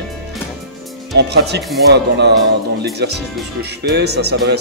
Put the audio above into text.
En pratique, moi, dans l'exercice de ce que je fais, ça s'adresse